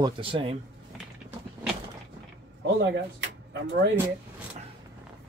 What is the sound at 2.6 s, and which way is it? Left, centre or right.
Speech, right.